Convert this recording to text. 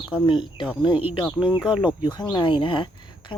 ก็มีอีกดอกหนึ่งอีกดอกหนึ่งก็หลบอยู่ข้างในนะคะข้าง